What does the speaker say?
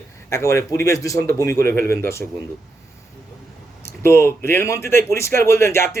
একেবারে পরিবেশ দূষণ তো বমি করে ফেলবেন দর্শক বন্ধু। তো রেলমন্ত্রী তাই পরিষ্কার বললেন, যাত্রী।